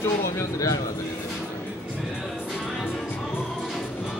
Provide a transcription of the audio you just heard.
이쪽으로 오면 레알 마드리드.